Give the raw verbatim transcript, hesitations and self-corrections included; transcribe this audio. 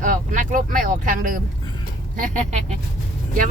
ออกนักรบไม่ออกทางเดิม อย่า